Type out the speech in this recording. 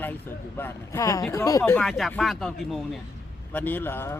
ไลฟ์สดอยู่บ้านนะ ค่ะ พี่ก๊อฟออกมาจากบ้านตอนกี่โมงเนี่ย วันนี้เหรอ